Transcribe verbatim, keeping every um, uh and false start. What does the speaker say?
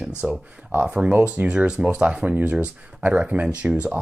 So uh, for most users, most iPhone users, I'd recommend choose